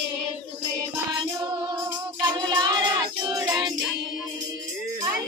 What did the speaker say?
యేసు ప్రేమను కనులారా చూడండి.